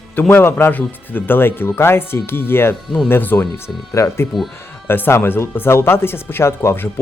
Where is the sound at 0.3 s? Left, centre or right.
Left.